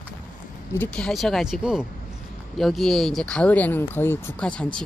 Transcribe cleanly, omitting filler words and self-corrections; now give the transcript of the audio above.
이렇게 하셔가지고 여기에 이제 가을에는 거의 국화 잔치.